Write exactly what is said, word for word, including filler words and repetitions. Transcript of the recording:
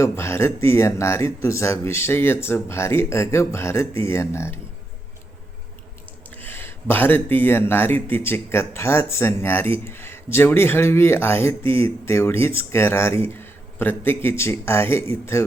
भारतीय नारी तुझा विषयच भारी अग भारतीय नारी. भारतीय नारी तिची कथाच न्यारी, जेवढी हळवी आहे ती तेवढीच करारी. प्रत्येकीची आहे इथं.